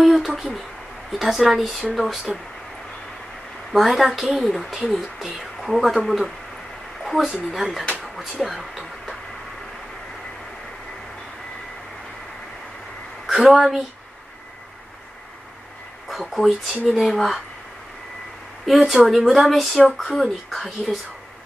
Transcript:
いう時にいたずらに春動しても、前田玄以の手に入っている甲賀ともども工事になるだけがオチであろうと思った。黒網、ここ1、2年は悠長に無駄飯を食うに限るぞ。